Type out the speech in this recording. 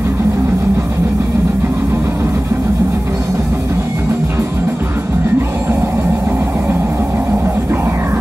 (no speech)